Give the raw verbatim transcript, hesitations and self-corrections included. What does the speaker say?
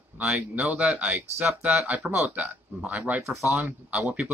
I know that, I accept that, I promote that. I write for fun. I want people